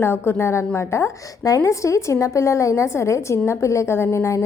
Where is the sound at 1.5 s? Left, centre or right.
Left.